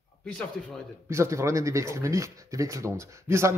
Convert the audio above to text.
Bis auf die Freundin. Bis auf die Freundin, die wechseln wir nicht, die wechselt uns. Wir sagen